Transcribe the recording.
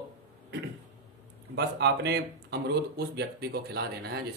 बस आपने अमरूद उस व्यक्ति को खिला देना है।